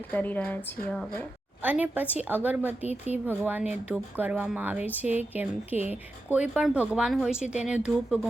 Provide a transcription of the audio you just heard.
કરી રહ્યા છીએ હવે. અને પછી અગરબત્તીથી ભગવાનને ધૂપ કરવામાં આવે છે, કેમ કે કોઈ પણ ભગવાન હોય છે તેને ધૂપ.